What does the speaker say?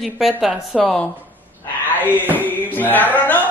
Jipeta, so. Ay, mi carro no.